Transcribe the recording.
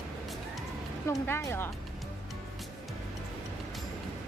ลงได้เหรอ?